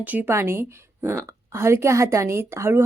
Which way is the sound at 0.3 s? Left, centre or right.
Right.